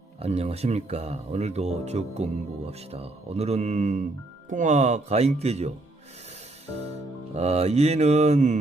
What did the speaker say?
안녕하십니까. 오늘도 적 공부합시다. 오늘은 풍화 가인께죠. 얘는